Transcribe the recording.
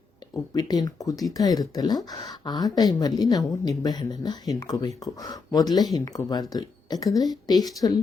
ಉಪ್ಪಿಟ್ಟೇನು ಕುದೀತಾ ಇರುತ್ತಲ್ಲ, ಆ ಟೈಮಲ್ಲಿ ನಾವು ನಿಂಬೆಹಣ್ಣನ್ನು ಹಿಂಡ್ಕೋಬೇಕು. ಮೊದಲೇ ಹಿಂಡ್ಕೋಬಾರ್ದು, ಯಾಕಂದರೆ ಟೇಸ್ಟ್ ಸ್ವಲ್ಪ.